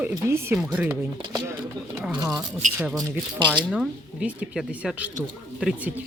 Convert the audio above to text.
8 гривень. Ага, оце вони від Файно. 250 штук. 30.